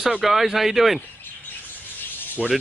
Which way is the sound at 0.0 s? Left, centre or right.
Centre.